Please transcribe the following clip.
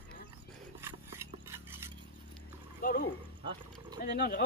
Có đủ. Hả?